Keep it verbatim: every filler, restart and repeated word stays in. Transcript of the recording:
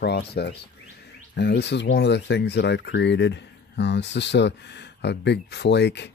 Process. Now this is one of the things that I've created. Uh, it's just a, a big flake.